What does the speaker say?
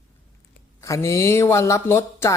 คันนี้วันรับรถจ่า